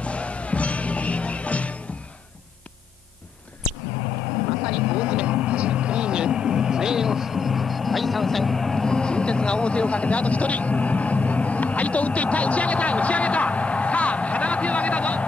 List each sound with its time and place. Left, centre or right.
0.0 s music: left
4.5 s vehicle: centre
4.7 s vehicle: right; by 15.2 s left